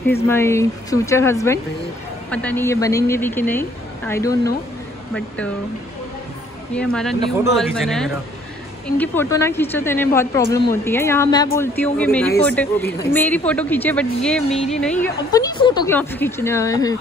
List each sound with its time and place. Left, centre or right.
0.3 s a woman's voice: centre
6.7 s a woman's voice: centre